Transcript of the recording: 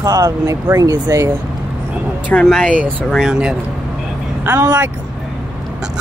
Cars when they bring his ass. I'm gonna turn my ass around at him. I don't like them.